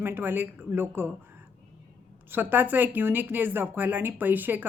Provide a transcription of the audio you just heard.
वाले लोक स्वतःचं एक युनिकनेस दाखवायला आणि पैसे.